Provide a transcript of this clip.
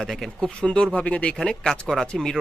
দেখেন খুব সুন্দরভাবে কিন্তু এখানে কাজ করা আছে, মিরর।